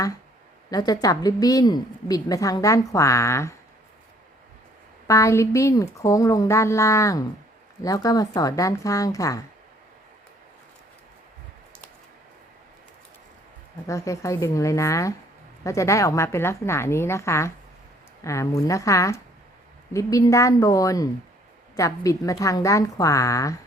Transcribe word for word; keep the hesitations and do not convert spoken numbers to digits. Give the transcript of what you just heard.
เราจะจับริบบิ้นบิดมาทางด้านขวา ปลายริบบิ้นโค้งลงด้านล่าง แล้วก็มาสอดด้านข้างค่ะ แล้วก็ค่อยๆดึงเลยนะ ก็จะได้ออกมาเป็นลักษณะนี้นะคะ อ่าหมุนนะคะ ริบบิ้นด้านบน จับบิดมาทางด้านขวา